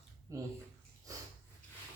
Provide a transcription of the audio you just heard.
อืม